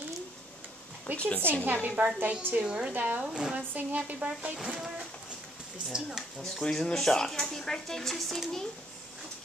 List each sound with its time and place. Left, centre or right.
1.1 s a woman's voice: left
1.8 s a woman's voice: right
2.6 s speech: centre
2.9 s a woman's voice: right
3.3 s speech: centre
3.7 s speech: right
4.7 s speech: centre
6.4 s speech: centre